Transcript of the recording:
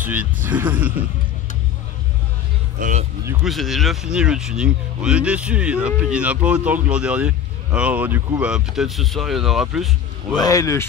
Suite. Voilà, du coup c'est déjà fini le tuning. On est déçus, il n'y en a pas autant que l'an dernier. Alors du coup bah, peut-être ce soir il y en aura plus. Ouais, le